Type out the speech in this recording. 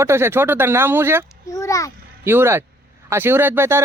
છોટો છે, છોટો, તારું નામ શું છે? યુવરાજ. યુવરાજ. આ શિવરાજભાઈ તારે.